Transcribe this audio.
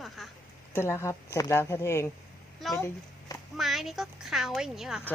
เหรอคะ เสร็จแล้วครับ เสร็จแล้วแค่นี้เอง แล้ว ไม่ได้ ไม้นี่ก็ค้างไว้อย่างนี้เหรอคะ?